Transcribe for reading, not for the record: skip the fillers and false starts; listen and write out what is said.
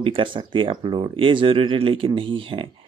भी कर सकते हैं अपलोड, ये ज़रूरी लेकिन नहीं है।